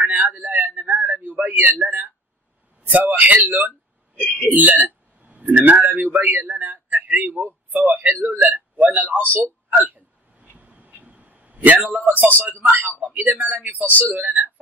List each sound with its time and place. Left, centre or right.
0.0 s a sound: right
2.9 s speech: right
4.2 s speech: left
4.5 s a man's voice: right
9.3 s a sound: right
13.0 s speech: right